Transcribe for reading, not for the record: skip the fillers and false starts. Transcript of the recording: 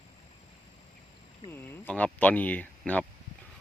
ครับตอนนี้นะครับ